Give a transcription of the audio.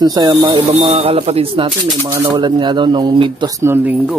Sa mga ibang mga kalapatids natin, may mga nawalan nga daw nung mid-toss nung linggo.